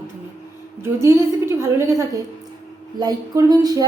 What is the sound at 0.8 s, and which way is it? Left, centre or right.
A woman's voice, centre.